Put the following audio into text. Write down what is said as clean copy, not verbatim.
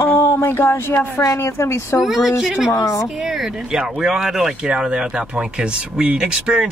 Oh my gosh, yeah, Franny, it's going to be so bruised tomorrow. We were legitimately scared. Yeah, we all had to get out of there at that point because we experienced